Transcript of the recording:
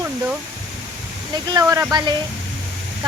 ಉಂಡು. ನಿಗ್ಲ ಒರ ಬಲೆ.